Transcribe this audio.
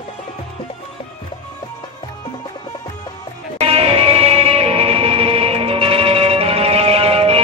(no speech)